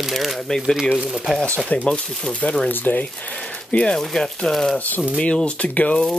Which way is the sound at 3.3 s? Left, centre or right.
Left.